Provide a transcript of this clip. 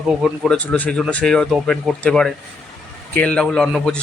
Open করেছিল, সেই জন্য সেই হয়তো ওপেন করতে পারে। কেএল রাহুল অন্য পজিশন।